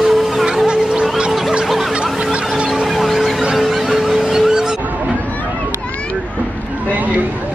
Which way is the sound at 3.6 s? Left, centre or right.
Centre.